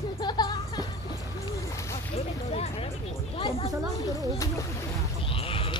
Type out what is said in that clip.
Umpisa lang, pero okay na.